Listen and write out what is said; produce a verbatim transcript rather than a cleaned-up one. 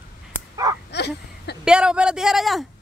Piedra, papel o tijera ya.